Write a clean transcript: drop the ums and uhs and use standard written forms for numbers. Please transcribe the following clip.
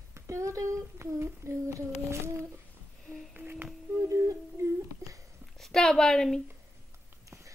Stop biting me.